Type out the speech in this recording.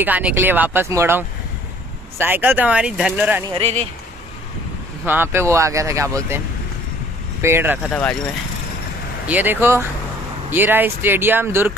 दिखाने के लिए वापस मोड़ा हूँ। साइकिल तो हमारी धन्नो रानी। अरे रे वहाँ पे वो आ गया था, क्या बोलते हैं, पेड़ रखा था बाजू में। ये देखो, ये रहा स्टेडियम दुर्ग।